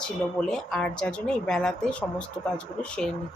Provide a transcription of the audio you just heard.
ছিল বলে, আর যার জন্য এই বেলাতে সমস্ত কাজগুলো সেরে নিচ্ছি।